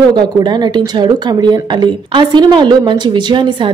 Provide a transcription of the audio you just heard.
హీరోగా కూడా నటించాడు కమెడియన్ అలీ. ఆ సినిమాలో మంచి విజయాన్ని